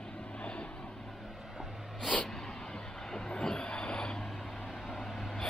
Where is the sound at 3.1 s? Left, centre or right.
Centre.